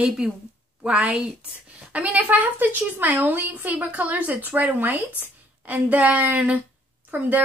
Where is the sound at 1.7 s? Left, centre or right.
Right.